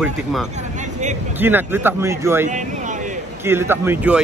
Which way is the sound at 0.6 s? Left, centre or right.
Right.